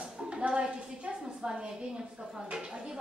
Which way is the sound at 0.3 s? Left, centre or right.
Right.